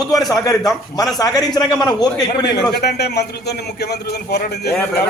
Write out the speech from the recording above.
ప్రభుత్వాన్ని సహకరిద్దాం. మనం సహకరించినాక మన ఓపిక ఎక్కువ. ఎందుకంటే మంత్రులతో ముఖ్యమంత్రులతో పోరాటం చేయాలి.